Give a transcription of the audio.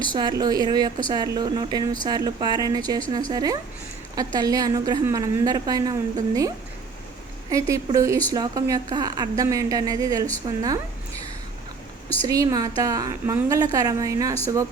సార్లు, 21 సార్లు, 108 సార్లు పారాయణ చేసినా సరే ఆ తల్లి అనుగ్రహం మనందరిపైన ఉంటుంది. అయితే ఇప్పుడు ఈ శ్లోకం యొక్క అర్థం ఏంటనేది తెలుసుకుందాం. శ్రీమాత మంగళకరమైన శుభ.